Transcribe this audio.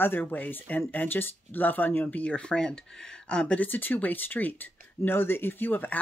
Other ways and just love on you and be your friend. But it's a two-way street. Know that if you have